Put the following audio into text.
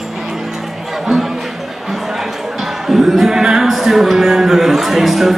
Will your mouth still remember the taste of